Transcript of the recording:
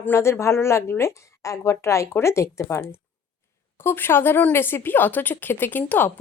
আপনাদের ভালো লাগলে একবার ট্রাই করে দেখতে পারেন। খুব সাধারণ রেসিপি, অথচ খেতে কিন্তু।